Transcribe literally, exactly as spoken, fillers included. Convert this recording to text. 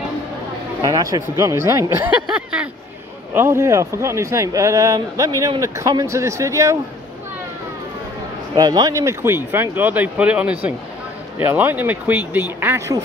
And actually, I've forgotten his name. Oh dear, I've forgotten his name. But um, let me know in the comments of this video. Uh, Lightning McQueen, thank God they put it on his thing. Yeah, Lightning McQueen, the actual